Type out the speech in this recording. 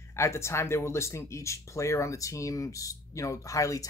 At the time, they were listing each player on the team's, you know, highly